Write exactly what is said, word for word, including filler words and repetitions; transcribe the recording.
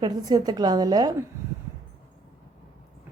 எடுத்து சேர்த்துக்கலாம் அதில்.